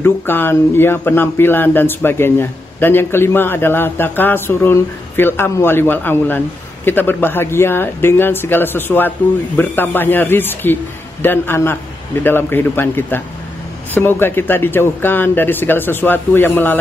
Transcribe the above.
Kedudukan, ya, penampilan dan sebagainya. Dan yang kelima adalah takasurun fil amwali wal aulan. Kita berbahagia dengan segala sesuatu bertambahnya rizki dan anak di dalam kehidupan kita. Semoga kita dijauhkan dari segala sesuatu yang melalaikan.